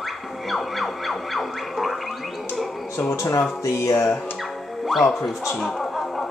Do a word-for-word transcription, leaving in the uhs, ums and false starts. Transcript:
So we'll turn off the uh, fall-proof cheat.